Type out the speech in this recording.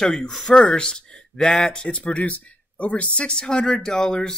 Show you first that it's produced over $600